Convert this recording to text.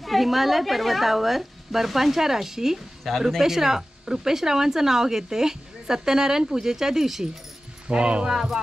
हिमालय पर्वतावर बर्फांच्या राशी, रुपेशरावांचं नाव घेते सत्यनारायण पूजेच्या दिवशी.